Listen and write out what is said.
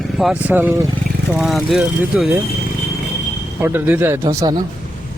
Parcel તો દીધું છે, ઓર્ડર દીધા છે ઢોસાના.